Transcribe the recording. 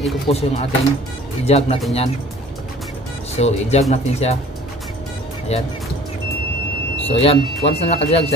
Ipupus yung ating, i-jog natin yan. So i-jog natin siya. Ayan. So yan, once na naka-jog siya,